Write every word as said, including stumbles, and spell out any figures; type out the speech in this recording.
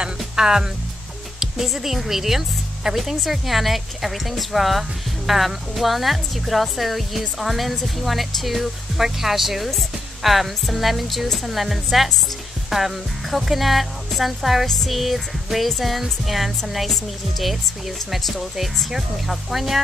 Um, these are the ingredients. Everything's organic, everything's raw. Um, walnuts, you could also use almonds if you wanted to, or cashews. Um, some lemon juice and lemon zest, um, coconut, sunflower seeds, raisins, and some nice meaty dates. We used Medjool dates here from California.